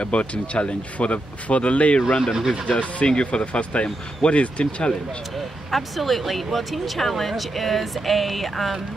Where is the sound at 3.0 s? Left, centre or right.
Left.